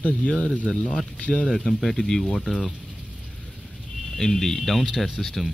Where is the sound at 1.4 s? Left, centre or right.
Centre.